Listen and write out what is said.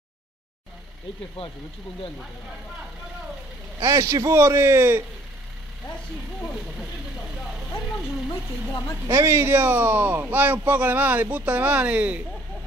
E che faccio? Non ci contento. Esci fuori! Esci fuori! E non ce lo metti della macchina. Emilio, vai un po' con le mani, butta le mani!